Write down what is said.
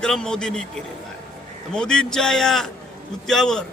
मोदींनी केलेला आहे. मोदींच्या या कृत्यावर.